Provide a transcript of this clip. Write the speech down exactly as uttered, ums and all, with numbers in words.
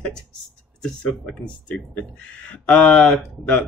Just, just so fucking stupid. Uh, that.